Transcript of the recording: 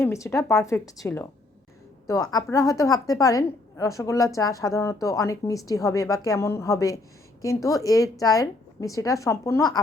মিষ্টিটা পারফেক্ট ছিল। তো আপনারা হয়তো ভাবতে পারেন রসগোল্লা চা সাধারণত অনেক মিষ্টি হবে বা কেমন হবে, কিন্তু এই চায়ের মিষ্টিটা সম্পূর্ণ।